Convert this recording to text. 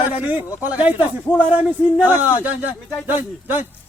আমি যাইতাছি, ফুল আর আমি চিন্না রাখছি। যাই যাই। আমি যাইতাছি। যাই।